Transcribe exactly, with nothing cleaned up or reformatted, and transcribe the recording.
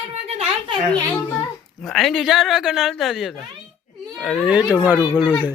અહીંથી ચાર વાગ્યા હાલતા હતા. અરે, તમારું ભલું થાય.